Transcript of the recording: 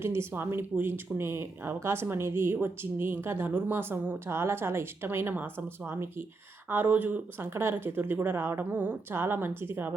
స్వామిని పూజించుకునే అవకాశం అనేది వచ్చింది. ఇంకా ధనుర్మాసము చాలా చాలా ఇష్టమైన మాసం స్వామికి. ఆ రోజు సంకటహర చతుర్థి కూడా రావడము చాలా మంచిది. కాబట్టి.